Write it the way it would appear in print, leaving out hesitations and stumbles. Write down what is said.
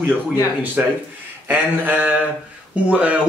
Goeie insteek. En hoe